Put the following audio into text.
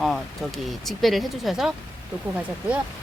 저기 직배를 해주셔서 놓고 가셨고요.